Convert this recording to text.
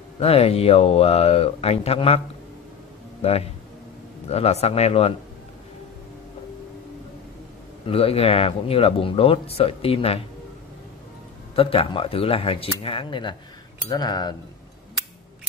Rất là nhiều anh thắc mắc. Đây, rất là sắc nét luôn. Lưỡi gà cũng như là buồng đốt, sợi tim này, tất cả mọi thứ là hàng chính hãng nên là rất là.